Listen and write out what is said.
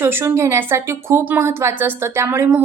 शोषून घेण्यासाठी खूप महत्त्वाचं असतं. त्यामुळे.